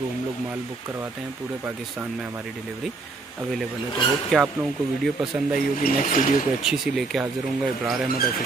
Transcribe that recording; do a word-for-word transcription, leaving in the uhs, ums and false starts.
हम लोग माल बुक करवाते हैं, पूरे पाकिस्तान में हमारी डिलीवरी अवेलेबल है। तो होप कि आप लोगों को वीडियो पसंद आई होगी। नेक्स्ट वीडियो को अच्छी सी लेके हाजिर होऊंगा। इब्रार अहमद।